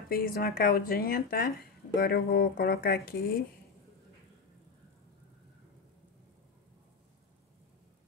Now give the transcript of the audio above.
Fiz uma caldinha, tá? Agora eu vou colocar aqui.